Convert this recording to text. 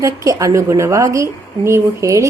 ಅನುಗುಣವಾಗಿ ನೀವು ಹೇಳಿ.